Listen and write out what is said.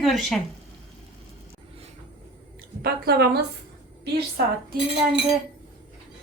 Görüşelim. Baklavamız 1 saat dinlendi.